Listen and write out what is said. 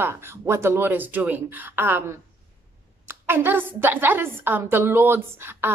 What the Lord is doing. And that is the Lord's